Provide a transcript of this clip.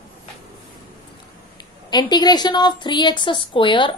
Integration of 3x square.